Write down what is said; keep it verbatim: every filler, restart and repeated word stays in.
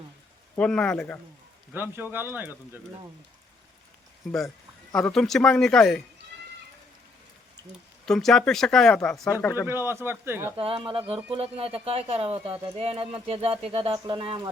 कोण नाही आलं का? ग्रामसेवक आला नाही का तुमच्याकडे? नाही. बर, आता तुमची मागणी काय आहे? तुमची अपेक्षा काय आहे आता सरकारकडे? घरकुल मिळावं असं वाटतंय का? आता आम्हाला घरकुलच नाही तर काय करावं आता? आता द्यायना मग ते जातीचा दाखला नाही आम्हाला.